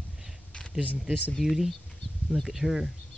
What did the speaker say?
Isn't this a beauty? Look at her.